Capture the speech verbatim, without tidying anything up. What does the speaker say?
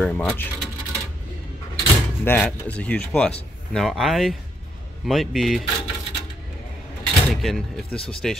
Very much. That is a huge plus. Now I might be thinking if this was stationary.